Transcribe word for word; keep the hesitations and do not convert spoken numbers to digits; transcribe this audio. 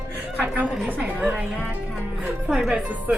ขัดเกลาผมนิสัยและมารยาทค่ะ private สุด